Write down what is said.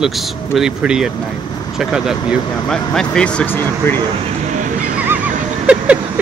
Looks really pretty at night. Check out that view. Yeah, my face looks even prettier.